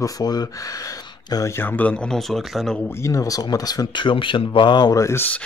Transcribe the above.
Liebevoll. Hier haben wir dann auch noch so eine kleine Ruine, was auch immer das für ein Türmchen war oder ist.